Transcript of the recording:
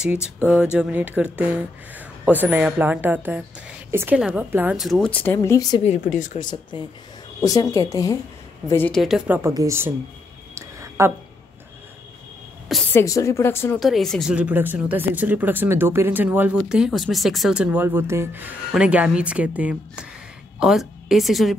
Seeds germinate करते हैं और उससे नया प्लांट आता है। इसके अलावा plants root, stem, leaf से भी रिप्रोड्यूस कर सकते हैं, उसे हम कहते हैं वेजिटेटिव प्रोपगेशन। अब सेक्सुअल रिप्रोडक्शन होता है और एसेक्सुअल रिप्रोडक्शन होता है। सेक्सुअल रिप्रोडक्शन में दो पेरेंट्स इन्वॉल्व होते हैं, उसमें sex cells involve होते हैं, उन्हें गैमीट्स कहते हैं। और एसेक्सुअल।